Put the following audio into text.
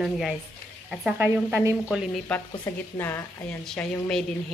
Guys. At saka yung tanim ko, linipat ko sa gitna. Ayan siya, yung made in